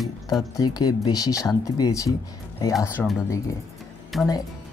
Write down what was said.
তার থেকে বেশি শান্তি পেয়েছি এই আশ্রমটা দেখে। মানে।